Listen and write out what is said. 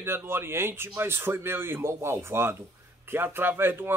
Né, no Oriente, mas foi meu irmão malvado, que através de uma